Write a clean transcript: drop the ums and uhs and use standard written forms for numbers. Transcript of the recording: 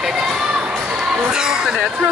Rudolph the